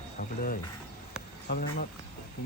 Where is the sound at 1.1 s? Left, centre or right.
Left.